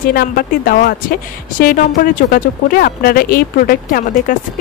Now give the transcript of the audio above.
যে নাম্বারটি দেওয়া আছে সেই নম্বরে যোগাযোগ করে আপনারা এই প্রোডাক্টটি আমাদের কাছ থেকে।